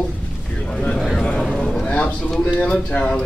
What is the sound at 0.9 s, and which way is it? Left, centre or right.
Speech, centre.